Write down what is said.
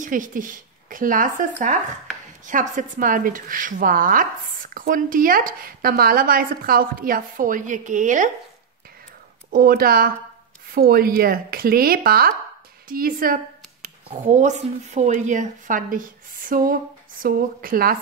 Richtig klasse Sache. Ich habe es jetzt mal mit Schwarz grundiert. Normalerweise braucht ihr Folie Gel oder Folie Kleber. Diese Rosenfolie fand ich so, so klasse.